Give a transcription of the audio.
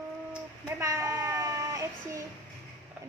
Bye bye FC.